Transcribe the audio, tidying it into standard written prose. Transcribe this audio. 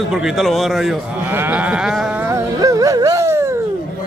Porque ahorita lo voy a agarrar yo.